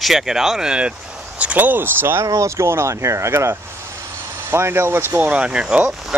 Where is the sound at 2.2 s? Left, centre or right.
Right.